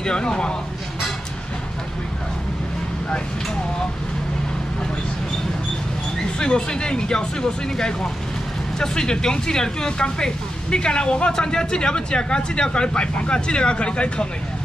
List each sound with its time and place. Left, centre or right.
0.0 s speech: left
6.3 s speech: centre